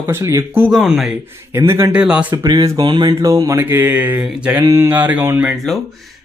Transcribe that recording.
అవకాశాలు ఎక్కువగా ఉన్నాయి. ఎందుకంటే లాస్ట్ ప్రీవియస్ గవర్నమెంట్లో మనకి జగన్ గారి గవర్నమెంట్లో